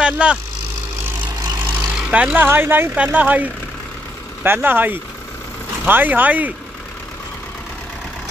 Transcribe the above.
पहला पहला हाई लाई, पहला हाई, पहला high high high.